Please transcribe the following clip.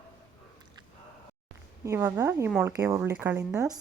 ಇವಾಗ ಈ ಮೊಳಕೆ ಹುರುಳಿಕಾಳಿಂದ.